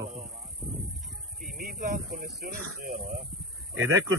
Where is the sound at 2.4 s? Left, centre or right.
Right.